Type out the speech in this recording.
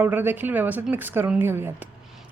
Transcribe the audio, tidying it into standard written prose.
Powder देखील व्यवस्थित mix करून घेऊयात.